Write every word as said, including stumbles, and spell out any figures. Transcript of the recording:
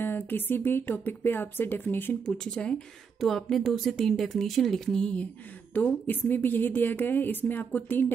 किसी भी टॉपिक पे आपसे डेफिनेशन पूछी जाए तो आपने दो से तीन डेफिनेशन लिखनी ही है। तो इसमें भी यही दिया गया है, इसमें आपको तीन।